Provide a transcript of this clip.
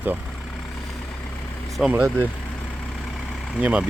To są LEDy, nie ma.